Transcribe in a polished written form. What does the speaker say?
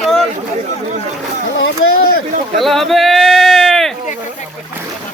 খেলা হবে।